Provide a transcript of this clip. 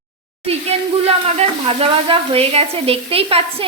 চিকেনগুলো আমাদের ভাজা ভাজা হয়ে গেছে, দেখতেই পাচ্ছেন।